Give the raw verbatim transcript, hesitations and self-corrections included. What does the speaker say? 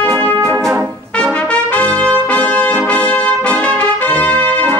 (no speech)